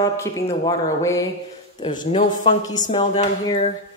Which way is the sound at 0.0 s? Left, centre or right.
Centre.